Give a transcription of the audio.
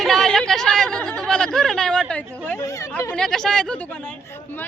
एका शाळेत होतो, तुम्हाला खरं नाही वाटायचं होय? आपण एका शाळेत होतो का नाही?